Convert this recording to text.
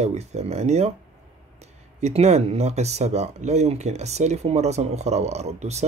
8. 2 ناقص 7 لا يمكن، أستلف مرة أخرى وأرد.